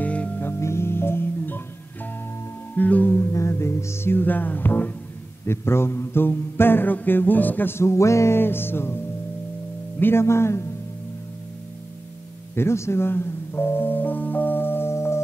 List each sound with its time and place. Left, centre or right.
0.0 s music: left
0.4 s music: left
2.7 s music: left
3.2 s music: left
5.5 s mantra: left
8.4 s mantra: left
9.9 s speech: left
12.5 s speech: left